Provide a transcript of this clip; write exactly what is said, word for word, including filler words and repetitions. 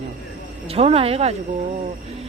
전화해가지고.